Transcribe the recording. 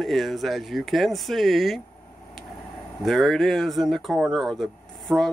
Is, as you can see, there it is in the corner or the front.